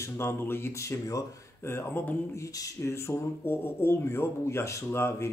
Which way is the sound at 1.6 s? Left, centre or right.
Left.